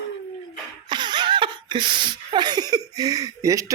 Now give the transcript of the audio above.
ಎಷ್ಟು?